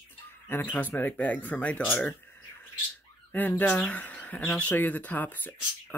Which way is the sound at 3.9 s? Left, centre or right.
Centre.